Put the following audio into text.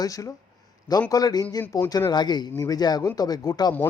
হয়েছিল। দমকলের ইঞ্জিন পৌঁছানোর আগেই নিভে যায় আগুন। তবে গোটা।